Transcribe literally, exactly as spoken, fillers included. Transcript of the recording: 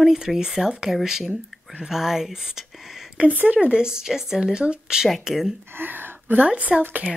Twenty-three Self-Care Regime Revised. Consider this just a little check-in. Without self-care,